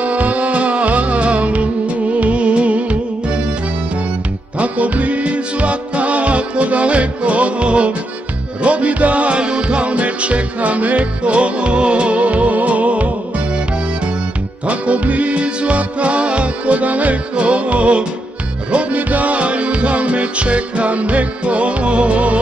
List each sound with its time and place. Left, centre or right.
0.0 s music: right
4.6 s music: right
14.7 s music: right